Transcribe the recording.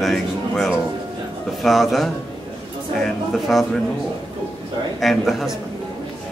Playing well the father and the father-in-law and the husband.